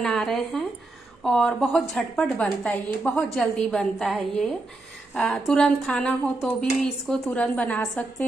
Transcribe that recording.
बना रहे हैं और बहुत झटपट बनता है ये, बहुत जल्दी बनता है ये। तुरंत खाना हो तो भी इसको तुरंत बना सकते।